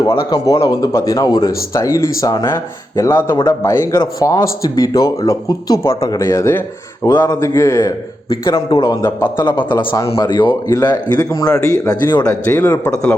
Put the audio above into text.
வழக்கம் போல் வந்து பார்த்தீங்கன்னா ஒரு ஸ்டைலிஷான, எல்லாத்த விட பயங்கர ஃபாஸ்ட் பீட்டோ இல்லை குத்து பாட்டோ கிடையாது. உதாரணத்துக்கு விக்ரம் 2வில் வந்த பத்தல பத்தல சாங் மாதிரியோ, இல்லை இதுக்கு முன்னாடி ரஜினியோட ஜெயிலர் படத்தில்.